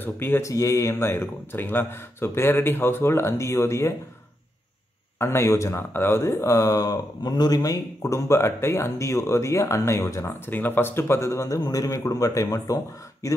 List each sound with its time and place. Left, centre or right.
0.0 s speech: left
0.5 s speech: left
5.2 s speech: left